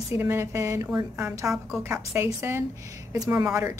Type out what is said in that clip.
Acetaminophen or topical capsaicin. It's more moderate.